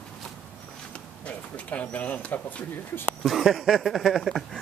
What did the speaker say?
Yeah, first time I've been on a couple, 3 years.